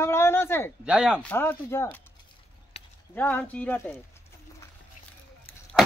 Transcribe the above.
घबराओ ना सेठ। जाए हम। हाँ, तू जा। जा, हम चीरत है।